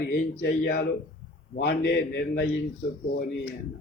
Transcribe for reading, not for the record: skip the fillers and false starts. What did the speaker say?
ఏం చెయ్యాలో వాణ్ణే నిర్ణయించుకొని అన్న.